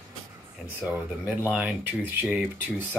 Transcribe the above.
And so the midline, tooth shape, tooth